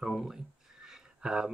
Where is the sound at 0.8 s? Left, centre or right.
Centre.